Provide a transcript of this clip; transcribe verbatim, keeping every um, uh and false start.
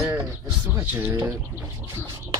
Słuchajcie,